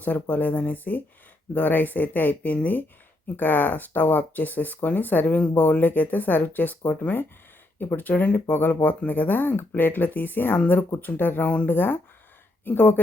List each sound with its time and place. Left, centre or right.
0.0 s speech: left